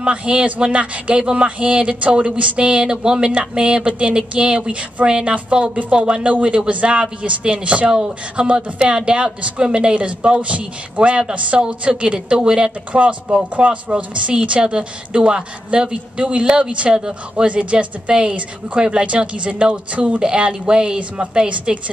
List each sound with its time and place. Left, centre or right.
0.0 s speech: right
17.5 s speech: right